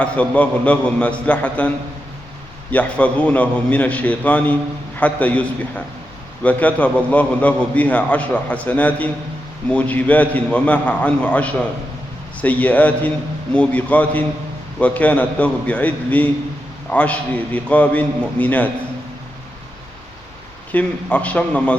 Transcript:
Allahu lehu maslahatan yahfazunahu mineşşeytani hatta yusbiha ve ketaballahu lehu biha aşra hasenatin mucibatin ve maha anhu aşra seyyiatin mubiqatin ve kânet lehu bi'idli aşri rikabin mu'minat. Kim akşam namazı